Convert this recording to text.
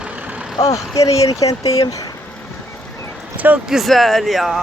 Ah, gene Yenikent'teyim. Çok güzel ya.